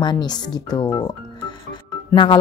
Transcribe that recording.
Manis gitu. Nah, kalau